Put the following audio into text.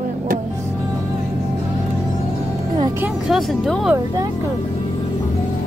It was. And I can't close the door. That good.